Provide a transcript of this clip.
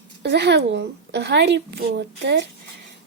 Загалом, Гаррі Поттер.